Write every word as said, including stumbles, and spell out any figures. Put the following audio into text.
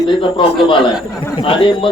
Problem आलाय आणि मग.